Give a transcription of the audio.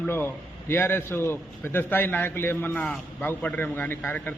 TRS పెద్ద స్థాయి నాయకులు ఏమన్నా బాగుపడరేమో కానీ కార్యకర్తలు.